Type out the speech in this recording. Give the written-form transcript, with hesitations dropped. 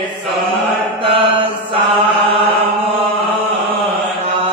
सत।